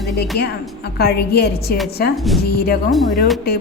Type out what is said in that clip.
അതിലേക്ക് കഴുകി അരിച്ച് വെച്ച ജീരകവും ഒരു